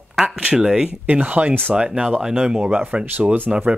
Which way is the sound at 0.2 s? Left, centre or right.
Centre.